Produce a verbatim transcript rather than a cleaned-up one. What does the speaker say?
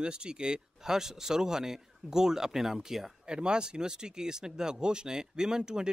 University के हर्ष सरोहा ने gold अपने नाम किया। एडमास यूनिवर्सिटी की स्निग्धा घोष ने वीमेन दो सौ।